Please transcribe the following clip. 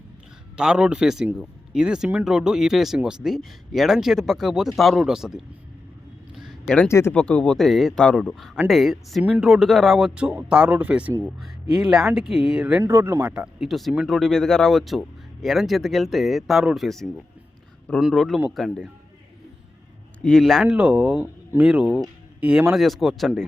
Tar road facing. ఇది cement road, ఈ facing వస్తుంది. ఎడం చేతి పక్కకు పోతే తార్ రోడ్డు వస్తుంది. ఎడం చేతి పక్కకు పోతే తార్ రోడ్డు. అంటే సిమెంట్ రోడ్డుగా రావచ్చు, tar road facing. ఈ ల్యాండ్కి రెండు రోడ్లు మాట. ఇటు సిమెంట్ రోడ్డు మీదుగా రావచ్చు, ఎడం చేతికి వెళ్తే tar road facing. రెండు రోడ్లు ముక్కండి. ఈ ల్యాండ్లో మీరు ఏమైనా చేసుకోవచ్చండి.